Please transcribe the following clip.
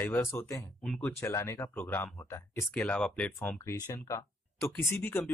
Drivers होते हैं उनको चलाने का प्रोग्राम होता है। इसके अलावा प्लेटफॉर्म क्रिएशन का। तो किसी भी कंप्यूटर।